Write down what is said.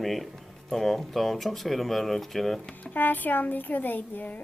Tamam. Çok severim ben röntgeni. Hemen şu yandaki odaya gidiyoruz.